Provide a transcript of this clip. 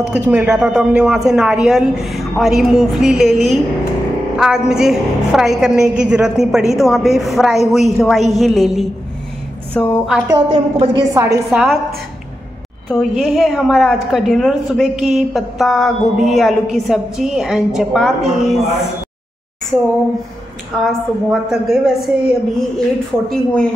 कुछ मिल रहा था, तो हमने वहाँ से नारियल और ये मूंगफली ले ली। आज मुझे फ्राई करने की ज़रूरत नहीं पड़ी, तो वहाँ पे फ्राई हुई हलवाई ही ले ली। सो आते आते हमको बज गए 7:30। तो ये है हमारा आज का डिनर, सुबह की पत्ता गोभी आलू की सब्जी एंड चपातीज। सो आज तो बहुत थक गए, वैसे अभी 8:40 हुए।